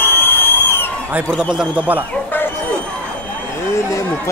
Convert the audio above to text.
ఇప్పుడు దెబ్బలు దానికి దెబ్బల.